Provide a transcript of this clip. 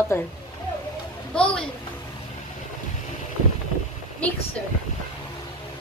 Water. Bowl. Mixer.